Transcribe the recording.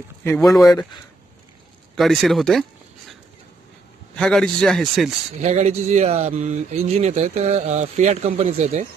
हे world wide गाडी cell होते. ह्या गाडीची जी आहे सेल्स, ह्या गाडीची जी इंजिन येत आहे ते फियाट कंपनीचं येते.